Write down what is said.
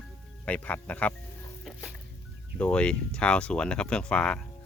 ไปผัดนะครับ โดยชาวสวนนะครับเฟื่องฟ้า